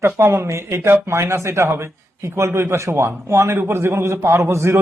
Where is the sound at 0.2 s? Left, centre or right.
Right.